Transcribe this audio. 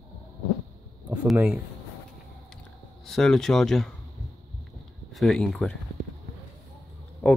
Off of me solar charger, 13 quid. Old.